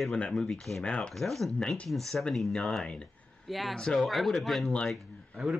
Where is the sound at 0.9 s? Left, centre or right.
Centre.